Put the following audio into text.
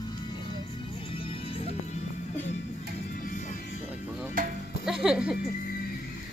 Like, bro.